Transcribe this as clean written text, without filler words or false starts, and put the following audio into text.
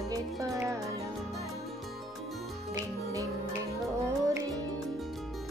बागेत पळाला. डिंग डिंग डिंगोरी.